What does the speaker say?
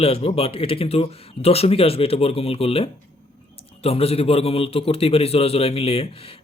আসবো, বাট এটা কিন্তু দশমিক আসবে এটা বর্গমূল করলে। তো আমরা যদি বর্গমূল তো করতেই পারি জোড়া জোড়ায় মিলিয়ে।